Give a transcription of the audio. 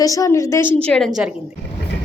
దిశానిర్దేశం చేయడం జరిగింది.